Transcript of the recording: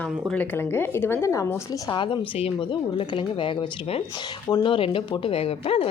உருளைக்கிழங்கு. இது வந்து நான் மோஸ்ட்லி சாதம் செய்யும்போது உருளைக்கிழங்கு வேக வச்சுருவேன். ஒன்றோ ரெண்டோ போட்டு வேக வைப்பேன். அது.